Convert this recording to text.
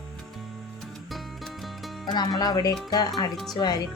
അപ്പോൾ നമ്മൾ അവിടെയൊക്കെ അടിച്ചു വാരി.